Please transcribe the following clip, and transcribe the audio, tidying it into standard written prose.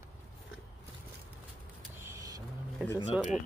This is what